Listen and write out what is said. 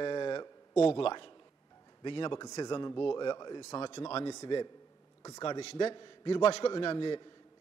Olgular. Ve yine bakın Cézanne'ın bu sanatçının annesi ve kız kardeşinde bir başka önemli